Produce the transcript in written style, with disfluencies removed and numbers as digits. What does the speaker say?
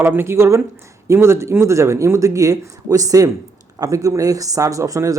আপনি কী করবেন, ইমোতে যাবেন। ইমোতে গিয়ে ওই সেম আপনি কি করবেন, এই সার্চ অপশানে।